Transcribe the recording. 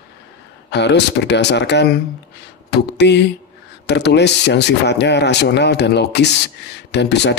Harus berdasarkan bukti tertulis yang sifatnya rasional dan logis dan bisa.